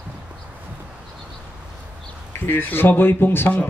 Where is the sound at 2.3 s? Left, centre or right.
Left.